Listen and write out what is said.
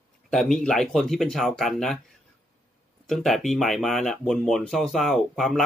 แต่มีอีกหลายคนที่เป็นชาวกันนะ ตั้งแต่ปีใหม่มาน่ะหม่นๆเศร้าๆความรัก